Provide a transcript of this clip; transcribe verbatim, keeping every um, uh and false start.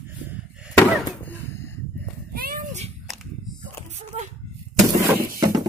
And going for the finish.